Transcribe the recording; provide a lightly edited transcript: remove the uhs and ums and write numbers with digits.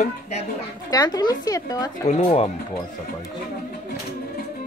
Te-am trimis ieri pe WhatsApp. Păi nu am pe WhatsApp aici.